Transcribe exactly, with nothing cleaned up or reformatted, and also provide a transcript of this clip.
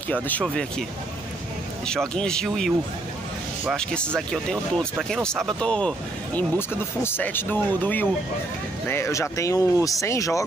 Aqui, ó, deixa eu ver aqui. Joguinhos de Wii U. Eu acho que esses aqui eu tenho todos. Pra quem não sabe, eu tô em busca do full set do, do Wii U, né? Eu já tenho cem jogos.